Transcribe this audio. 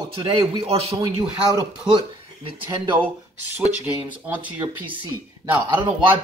Today we are showing you how to put Nintendo Switch games onto your PC. Now, I don't know why